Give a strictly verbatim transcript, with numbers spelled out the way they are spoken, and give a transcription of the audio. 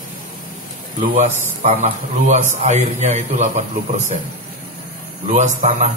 Luas tanah, luas airnya itu delapan puluh persen. Luas tanah.